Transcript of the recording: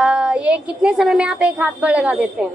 ये कितने समय में आप एक हाथ पर लगा देते हैं?